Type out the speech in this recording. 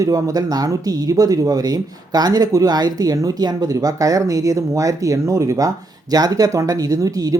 രൂപ മുതൽ 420 രൂപ വരെയും, കാഞ്ഞിരക്കുരു 1850 രൂപ, കയർ നേരിയത് 3800 രൂപ, ജാതിക്ക തൊണ്ടൻ 220.